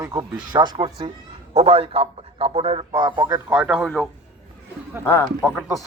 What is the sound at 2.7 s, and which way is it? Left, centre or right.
Speech, right.